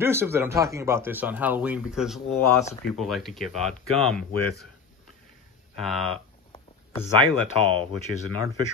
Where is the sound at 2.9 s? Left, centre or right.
Centre.